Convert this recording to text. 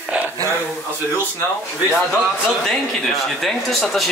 Daarom, als we heel snel Ja, dat denk je dus. Ja. Je denkt dus dat als je